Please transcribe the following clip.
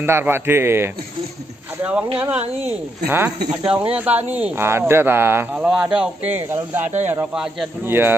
Bentar Pak D. Ada uangnya nak nih? Hah? Ada uangnya tak nih? Ada ta. Kalau ada oke, kalau enggak ada ya rokok aja dulu. Iya.